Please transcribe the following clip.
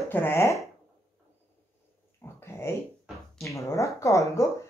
3, ok, uno lo raccolgo.